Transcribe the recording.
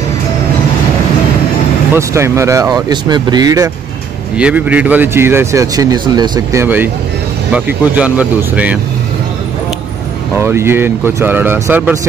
First timer है और इसमें ब्रीड है, ये भी ब्रीड वाली चीज़ है, इसे अच्छी नस्ल ले सकते हैं भाई। बाकी कुछ जानवर दूसरे हैं। और ये इनको चारा डाला सर।